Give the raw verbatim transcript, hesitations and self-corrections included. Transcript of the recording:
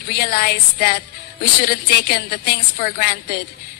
Realize that we shouldn't taken the things for granted.